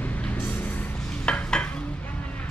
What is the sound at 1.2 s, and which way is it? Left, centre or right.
Dishes, left.